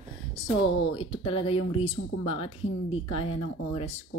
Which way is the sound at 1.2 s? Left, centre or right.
Centre.